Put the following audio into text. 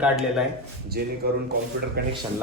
काढलेला आहे, जेणेकरून कॉम्प्युटर कनेक्शनला.